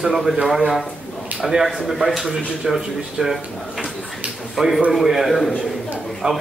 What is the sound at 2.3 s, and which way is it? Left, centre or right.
A man's voice, centre.